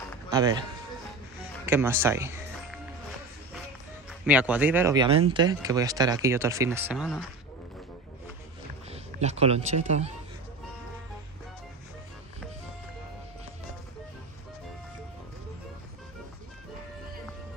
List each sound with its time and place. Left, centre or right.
0.3 s a man's voice: centre
1.7 s speech: centre
4.3 s speech: centre
8.9 s speech: centre